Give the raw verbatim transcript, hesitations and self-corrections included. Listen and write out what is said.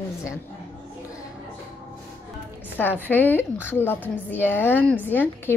مزيان. صافي نخلط مزيان مزيان. كي.